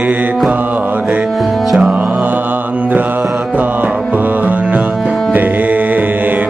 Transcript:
Kare Chandra Tapana.